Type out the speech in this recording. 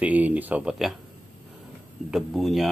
Ini sobat ya, debunya.